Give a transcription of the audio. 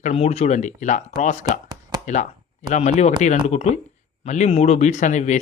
ఇక్కడ 3 చూడండి, ఇలా క్రాస్గా ఇలా ఇలా మళ్ళీ 1 2 కుట్లు, మళ్ళీ 3 బీడ్స్ అనేవి.